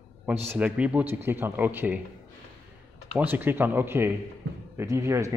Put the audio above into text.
Once you select reboot, you click on OK. Once you click on OK, the DVR is going